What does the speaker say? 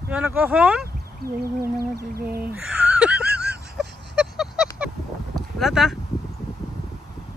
You wanna go home? ལ་ད།